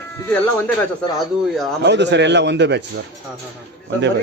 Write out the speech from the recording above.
ಇದು ಎಲ್ಲ ಒಂದೇ ಬ್ಯಾಚ್ ಸರ್ ಅದು? ಹೌದು ಸರ್, ಎಲ್ಲ ಒಂದೇ ಬ್ಯಾಚ್ ಸರ್. ಒಂದೇ.